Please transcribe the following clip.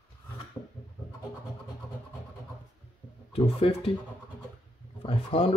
250, 500.